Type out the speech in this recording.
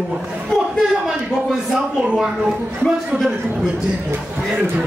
Naye amaanyi gokozesa ng'olwana, lwaki tojja ne tukuba ettendo?